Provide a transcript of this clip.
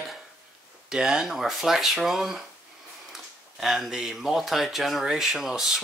Den or flex room and the multi-generational suite.